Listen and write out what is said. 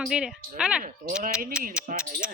કર્યા. હાલા. ધોળાય નહીં એની પાસે.